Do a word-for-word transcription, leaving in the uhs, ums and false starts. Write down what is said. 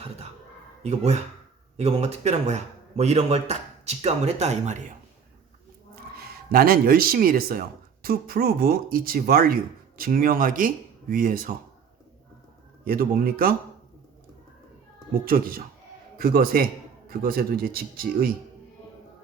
다르다. 이거 뭐야? 이거 뭔가 특별한 거야. 뭐 이런 걸 딱 직감을 했다 이 말이에요. 나는 열심히 일했어요. To prove its value. 증명하기 위해서. 얘도 뭡니까? 목적이죠. 그것에 그것에도 이제 직지의.